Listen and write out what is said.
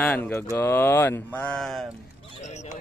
Gogon. Aman.